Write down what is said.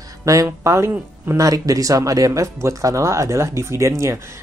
Nah, yang paling menarik dari saham ADMF buat Kanala adalah dividennya.